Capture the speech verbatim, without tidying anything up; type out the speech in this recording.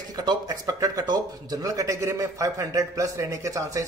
Cut off, expected cut off general category में पाँच सौ प्लस रहने के चांसेस।